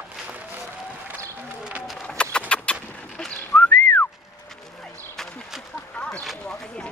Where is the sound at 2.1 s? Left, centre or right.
Centre.